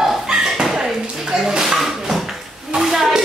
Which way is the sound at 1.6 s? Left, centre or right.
Centre.